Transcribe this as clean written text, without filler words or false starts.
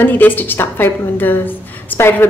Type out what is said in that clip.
வந்து இதே ஸ்டிச் தான், இந்த ஸ்பைடர்.